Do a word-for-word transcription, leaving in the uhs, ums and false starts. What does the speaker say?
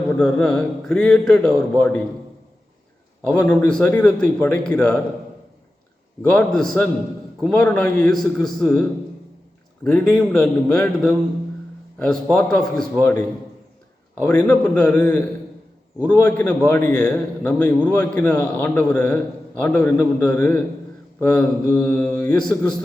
பண்ணுறாருன்னா கிரியேட்டட் அவர் பாடி. அவர் நம்முடைய சரீரத்தை படைக்கிறார். காட் த சன், குமாரனாகிய இயேசு கிறிஸ்து, redeemed and made them as part of his body. அவர் என்ன பண்ணுறாரு? உருவாக்கின பாடியை, நம்மை உருவாக்கின ஆண்டவரை, ஆண்டவர் என்ன பண்ணுறாரு? இப்போ இயேசு கிறிஸ்து.